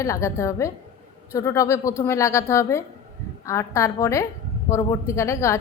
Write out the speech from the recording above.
লাগাতে হবে। ছোটো টবে প্রথমে লাগাতে হবে, আর তারপরে পরবর্তীকালে গাছ।